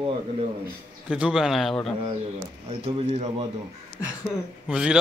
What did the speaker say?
کتھوں پین آیا بٹن؟ ایتھوں وزیر آبادوں۔ وزیر۔